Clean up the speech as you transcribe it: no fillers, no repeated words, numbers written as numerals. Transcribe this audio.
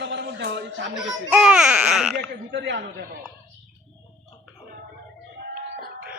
সামনে গেছে, একটা গুতা দিয়ে আনো দেখো।